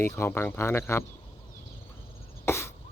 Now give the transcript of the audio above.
คลองบางพระนะครับ